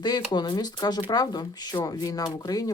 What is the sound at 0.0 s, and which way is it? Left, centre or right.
Speech, left.